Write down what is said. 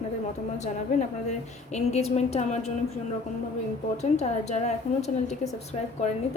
আপনাদের মতামত জানাবেন। আপনাদের এনগেজমেন্টটা আমার জন্য ভীষণ রকমভাবে ইম্পর্ট্যান্ট। আর যারা এখনও চ্যানেলটিকে সাবস্ক্রাইব করেননি,